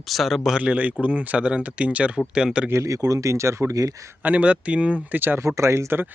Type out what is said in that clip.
सारं बहरलेलं. इकडून साधारणतः 3-4 फूट ते अंतर घेईल, इकडून 3-4 फूट घेईल आणि मला 3 ते 4 फूट राहील. तर.